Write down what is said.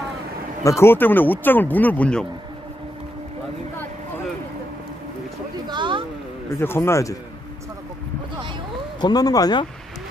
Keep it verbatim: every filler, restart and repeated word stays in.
나 그것 때문에 옷장을 문을 못 염. 아니, 저는 여기 어디가? 이렇게 건너야지. 건너는 거 아니야?